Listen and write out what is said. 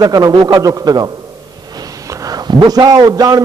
کناں، گوکا جکتگاں۔ بشا و جان۔